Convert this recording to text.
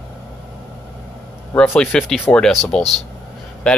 Roughly 54 decibels. That